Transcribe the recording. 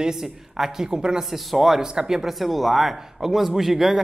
Desse aqui, comprando acessórios, capinha para celular, algumas bugigangas.